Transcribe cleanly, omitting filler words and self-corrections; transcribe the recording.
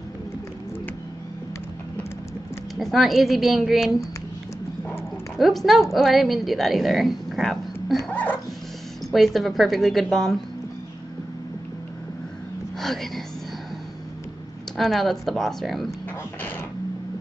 It's not easy being green. Oops, no. Oh, I didn't mean to do that either. Crap. Waste of a perfectly good bomb. Oh, goodness. Oh, no, that's the boss room.